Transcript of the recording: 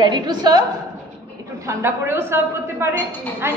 Ready to serve. একটু ঠান্ডা করেও সার্ভ করতে পারে।